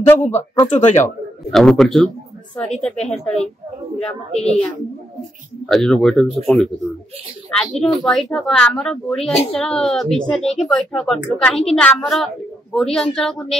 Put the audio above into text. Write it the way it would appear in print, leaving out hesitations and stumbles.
ଯୁଦ୍ଧକୁ ପ୍ରସ୍ତୁତ ହେଇଯାଅ। ଆପଣ ପରିଚୟ? ସରିତା ବେହେରତଳି, ଗ୍ରାମ ତିଳିଗାଁ। ଆଜିର ବୈଠକ ବିଷୟ କଣ ଲେଖୁଛନ୍ତି? ଆଜିର ବୈଠକ ଆମର ବୁଢୀ ଅଞ୍ଚଳ ବିଷୟ ନେଇକି ବୈଠକ କରିଥିଲୁ, କାହିଁକି ନା ଆମର ବୁଢୀ ଅଞ୍ଚଳକୁ ନେଇ।